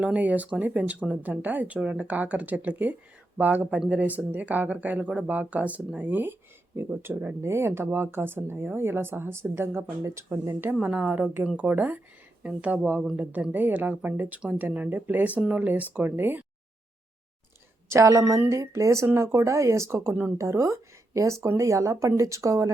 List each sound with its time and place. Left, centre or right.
0.0 s speech: right
5.1 s speech: centre
5.4 s speech: right
7.4 s speech: right
10.8 s speech: right
18.2 s speech: right
20.4 s speech: right